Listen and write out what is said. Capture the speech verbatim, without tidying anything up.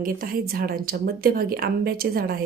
रांगेत आहे. झाडांच्या मध्यभागी आंब्याचे झाड आहे.